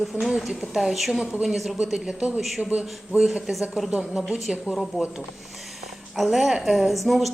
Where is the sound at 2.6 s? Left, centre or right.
Right.